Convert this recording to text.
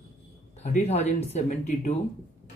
30,072.